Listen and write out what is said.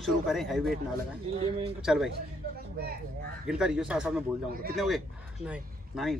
शुरू करें, heavy weight ना लगाएं। चल भाई गिनता रहिए साथ साथ, मैं भूल जाऊंगा। कितने हो गए? 9। 9।